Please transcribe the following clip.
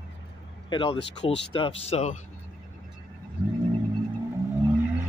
Had all this cool stuff, so.